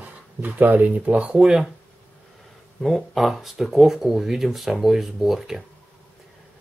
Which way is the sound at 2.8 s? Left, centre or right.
Centre.